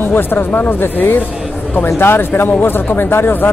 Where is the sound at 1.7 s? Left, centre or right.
Left.